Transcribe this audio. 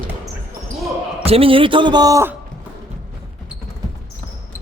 재민이 1턴오버.